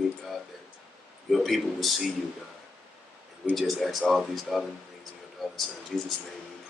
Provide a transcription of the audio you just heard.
God, that your people will see you, God. And we just ask all these darling things in your darling son, Jesus' name we pray.